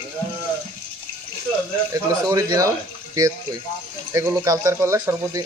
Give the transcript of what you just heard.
এগুলো হচ্ছে অরিজিনাল বিয়েত কই। এগুলো কালচার করলে সর্বদিন।